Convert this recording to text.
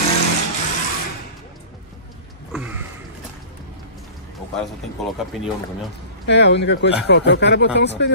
O cara só tem que colocar pneu no caminhão. É, a única coisa que faltou é o cara botar uns pneus.